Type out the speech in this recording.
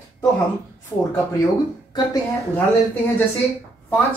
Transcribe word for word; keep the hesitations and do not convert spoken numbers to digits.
तो हम फॉर का प्रयोग करते हैं। उदाहरण लेते हैं, जैसे पांच।